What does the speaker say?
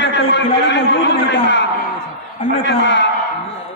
कोई खिलाड़ी मौजूद नहीं था, अन्यथा।